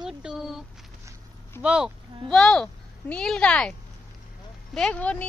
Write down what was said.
गुड्डू वो नील गाय देख, वो।